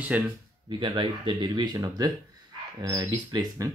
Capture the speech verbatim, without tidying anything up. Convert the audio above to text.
We can write the derivation of the uh, displacement.